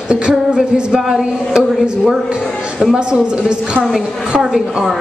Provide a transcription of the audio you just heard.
The curve of his body over his work, the muscles of his carving arm.